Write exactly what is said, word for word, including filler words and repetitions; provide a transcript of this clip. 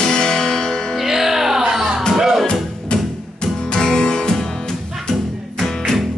Yeah!